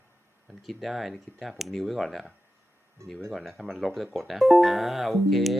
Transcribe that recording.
มันคิดได้นี่คิดได้ผม new ไว้ก่อนนะ new ไว้ก่อนนะ ถ้ามันลบจะกดนะ โอเค